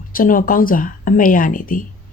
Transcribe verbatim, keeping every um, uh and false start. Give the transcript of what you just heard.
ကျွန်တော်ကောင်းစွာအမှတ်ရနေသည်။